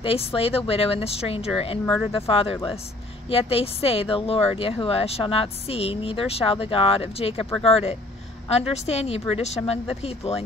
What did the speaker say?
They slay the widow and the stranger, and murder the fatherless. Yet they say, The Lord, Yahuwah, shall not see, neither shall the God of Jacob regard it. Understand, ye brutish among the people, and